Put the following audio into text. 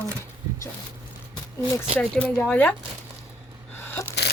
চলো নেক্সট আইটেমে যাওয়া যাক।